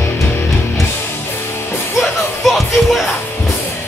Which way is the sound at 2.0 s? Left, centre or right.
Centre.